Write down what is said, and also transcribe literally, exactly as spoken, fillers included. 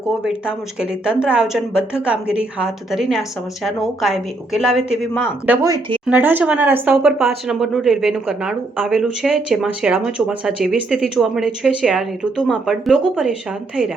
લોકો વેઠતા મુશ્કેલી. તંત્ર આયોજનબદ્ધ કામગીરી હાથ ધરીને આ સમસ્યાનો કાયમી ઉકેલ લાવે તેવી માંગ. ડભોઈથી નઢા જવાના રસ્તા ઉપર પાંચ નંબરનું રેલવેનું કરનાળું આવેલું છે, જેમાં શિયાળામાં ચોમાસા જેવી સ્થિતિ જોવા મળે છે. શિયાળાની ઋતુમાં પણ લોકો પરેશાન થઈ રહ્યા.